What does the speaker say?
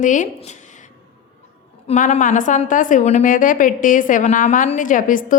మన మనసంతా శివుని మీదే పెట్టి శివనామాన్ని జపిస్తూ.